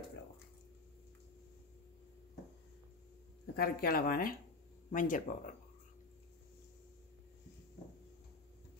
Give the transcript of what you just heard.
கறிக்கு அளவான மஞ்சள் பவுடர்.